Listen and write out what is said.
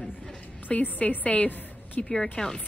Please stay safe, keep your accounts